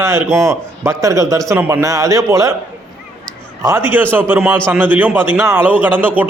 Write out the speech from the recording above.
இருக்கும் பக்தர்கள் தரிசனம் பண்ண. அதே போல் ஆதிகேசவ பெருமாள் சன்னதிலையும் பார்த்தீங்கன்னா அளவு கடந்த கூட்டம்.